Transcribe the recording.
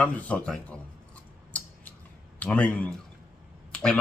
I'm just so thankful. I mean, am